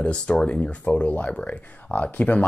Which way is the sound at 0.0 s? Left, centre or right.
Left.